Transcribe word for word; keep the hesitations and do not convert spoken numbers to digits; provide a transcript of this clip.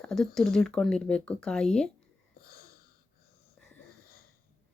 ಅದು ತುರಿದಿಟ್ಕೊಂಡಿರಬೇಕು ಕಾಯಿ.